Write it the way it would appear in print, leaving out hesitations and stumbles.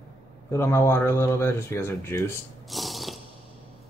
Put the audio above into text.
Fill up my water a little bit just because they're juiced.